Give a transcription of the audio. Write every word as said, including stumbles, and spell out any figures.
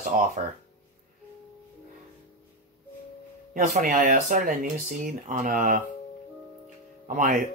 To offer. You know, it's funny, I uh, started a new seed on, uh, on my